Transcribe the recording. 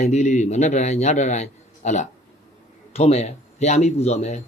သေးလေးတွေမနက်တိုင်းညတိုင်းဟလာထွန်းမယ်ဖျားမိပူဇော်မယ်။